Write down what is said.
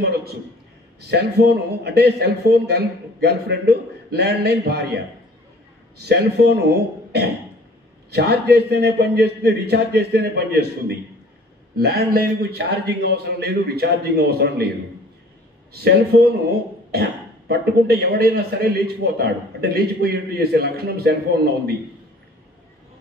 అనొచ్చు. Cell phone అంటే cell phone girl friend, land line భార్య. Cell phone charge చేస్తేనే పనిచేస్తుంది, రీఛార్జ్ చేస్తేనే పనిచేస్తుంది. ల్యాండ్ లైన్కు ఛార్జింగ్ అవసరం లేదు, రీఛార్జింగ్ అవసరం లేదు. సెల్ ఫోను పట్టుకుంటే ఎవడైనా సరే లేచిపోతాడు, అంటే లేచిపోయేట్టు చేసే లక్షణం సెల్ ఫోన్లో ఉంది.